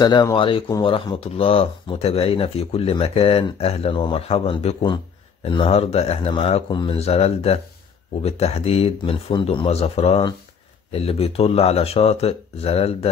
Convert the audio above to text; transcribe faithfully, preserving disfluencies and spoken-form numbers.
السلام عليكم ورحمة الله متابعينا في كل مكان، أهلا ومرحبا بكم. النهاردة إحنا معاكم من زرالدة، وبالتحديد من فندق مازافران اللي بيطل على شاطئ زرالدة.